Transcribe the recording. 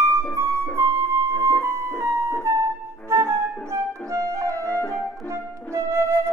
(no speech)